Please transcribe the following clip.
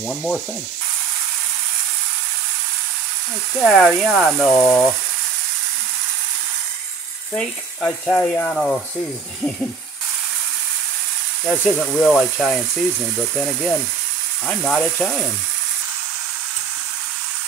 One more thing. Italiano. Fake Italiano seasoning. This isn't real Italian seasoning, but then again, I'm not Italian.